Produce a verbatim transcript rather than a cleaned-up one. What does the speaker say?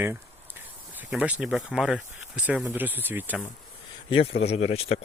Так не бачите, ніби як хмари красивими дуже суцвіттями. Є в продажу, до речі, також.